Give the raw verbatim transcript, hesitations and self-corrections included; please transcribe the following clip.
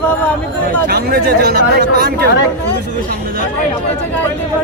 সামনে যে যান আপনারা পান কেন? শুধু শুধু সামনে যান।